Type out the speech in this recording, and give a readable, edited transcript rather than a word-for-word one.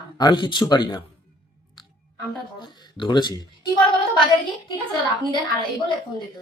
আমি কিচ্ছু পারি না। আমটা ধরো। ধরেছি। কি করে বলো তো বাজারে গিয়ে, ঠিক আছে দাদা আপনি দেন, আর এই বলে ফোন দিত।